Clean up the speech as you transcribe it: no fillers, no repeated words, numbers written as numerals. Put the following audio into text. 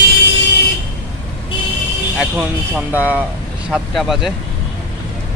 এখন সন্ধ্যা 7টা বাজে।